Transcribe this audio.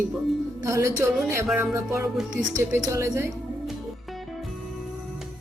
তাহলে চলুন এবার আমরা পরবর্তী স্টেপে চলে যাই।